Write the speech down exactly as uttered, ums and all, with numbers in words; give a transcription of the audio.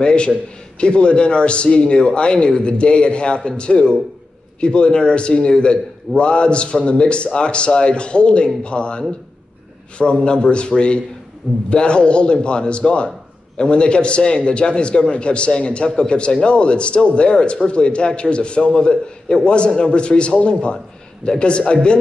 People at N R C knew, I knew the day it happened too. People at N R C knew that rods from the mixed oxide holding pond from number three, that whole holding pond is gone. And when they kept saying, the Japanese government kept saying, and TEPCO kept saying, no, it's still there, it's perfectly intact, here's a film of it. It wasn't number three's holding pond. Because I've been